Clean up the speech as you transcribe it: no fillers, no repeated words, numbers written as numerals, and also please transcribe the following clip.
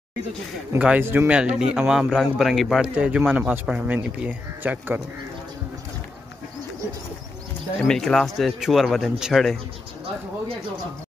Guys, جمعے والے ݙینہہ عوام رنگ برنگی بݨ تے جمعہ نماز پڑھݨ ویندی پئی ہے، چیک کرو۔ اے میری کلاس دے چھوہر ودن چھڑے۔